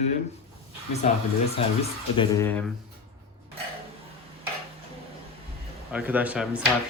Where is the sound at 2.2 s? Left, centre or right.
Centre.